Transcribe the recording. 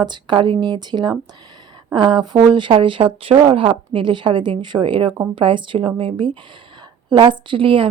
কারি নিয়েছিলাম। ফুল 750 আর হাফ নিলে 350, এরকম প্রাইস ছিল মেবি। লাস্টলি।